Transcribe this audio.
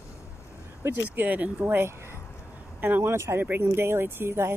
Which is good in a way. And I want to try to bring them daily to you guys.